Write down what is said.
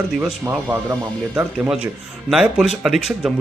દિવસમાં વાગરા મામલેદાર તેમજ નાયબ પોલીસ અધિક્ષક જંબુ.